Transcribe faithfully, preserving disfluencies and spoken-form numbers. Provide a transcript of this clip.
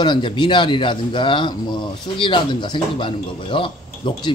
이제 미나리라든가 뭐 쑥이라든가 생즙하는 거고요. 녹즙.